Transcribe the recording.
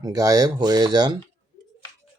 গায়েব হয়ে যান।